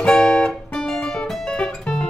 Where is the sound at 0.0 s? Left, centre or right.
Centre.